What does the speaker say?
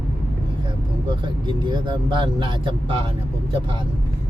นี่ครับผมก็ยินดีก็ตามบ้านนาจำปาเนี่ยผมจะผ่าน